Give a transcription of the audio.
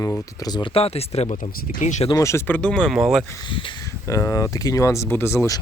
Тут розвертатись треба, там все таке інше. Я думаю, щось придумаємо, але такий нюанс буде залишатися.